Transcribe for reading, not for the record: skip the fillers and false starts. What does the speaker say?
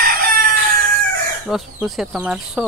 Los puse a tomar sol.